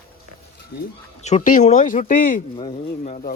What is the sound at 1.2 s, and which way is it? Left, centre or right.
Speech, left.